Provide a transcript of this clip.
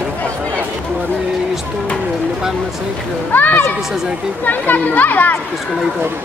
गर्ने यस्तो नेपालमा चाहिँ फाँसीको सजायकै कानुन, त्यसको लागि त।